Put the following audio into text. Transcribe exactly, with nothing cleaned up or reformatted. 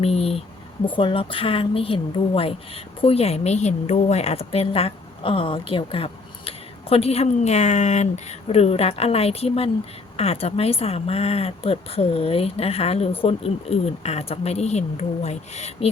มีบุคคลรอบข้างไม่เห็นด้วย ผู้ใหญ่ไม่เห็นด้วย อาจจะเป็นรักเอ่อเกี่ยวกับ คนที่ทำงาน หรือรักอะไรที่มันอาจจะไม่สามารถเปิดเผยนะคะ หรือคนอื่นๆอาจจะไม่ได้เห็นด้วยมี